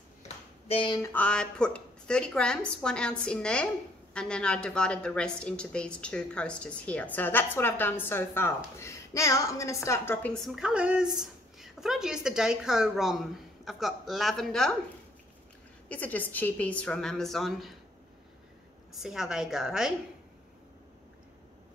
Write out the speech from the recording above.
Then I put 30 grams, 1 ounce in there, and then I divided the rest into these two coasters here. So that's what I've done so far. Now I'm going to start dropping some colors. I thought I'd use the DecoRom. I've got lavender. These are just cheapies from Amazon. See how they go, hey?